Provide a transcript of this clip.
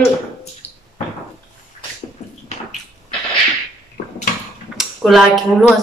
Kuv las kheev luag.